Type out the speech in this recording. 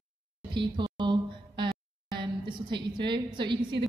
people, this will take you through. So you can see the